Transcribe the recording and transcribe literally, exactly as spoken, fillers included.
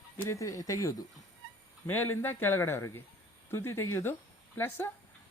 ಈ ರೀತಿ ತೆಗೆಯುವುದು, ಮೇಲಿಂದ ಕೆಳಗಡೆವರೆಗೆ ತುದಿ ತೆಗೆಯುವುದು ಪ್ಲಸ್.